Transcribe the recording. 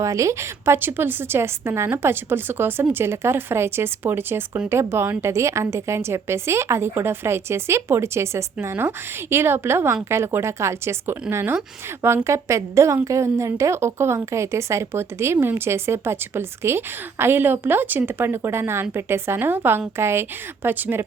పచ్చి పులుసు చేస్తున్నాను. పచ్చి పులుసు కోసం జీలకర్ర ఫ్రై చేసి పొడి చేసుకుంటే బాగుంటుంది, అందుకని చెప్పేసి అది కూడా ఫ్రై చేసి పొడి చేసేస్తున్నాను. ఈ లోపల వంకాయలు కూడా కాల్చేసుకుంటున్నాను. వంకాయ పెద్ద వంకాయ ఉందంటే ఒక వంకాయ అయితే సరిపోతుంది మేము చేసే పచ్చి పులుసుకి. ఈ లోపల చింతపండు కూడా నానబెట్టేసాను. వంకాయ, పచ్చిమిరప.